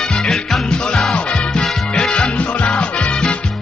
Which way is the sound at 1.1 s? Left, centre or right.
Centre.